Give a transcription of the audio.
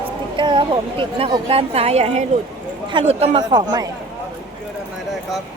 สติ๊กเกอร์ครับผมติดหน้าอกด้านซ้ายอย่าให้หลุด ถ้าหลุดต้องมาขอใหม่ ด้านในได้ครับ